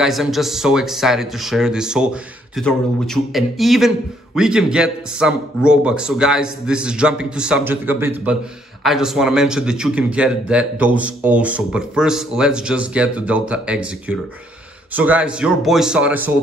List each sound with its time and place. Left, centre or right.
0.0 s speech: centre